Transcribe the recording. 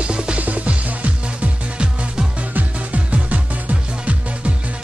(no speech)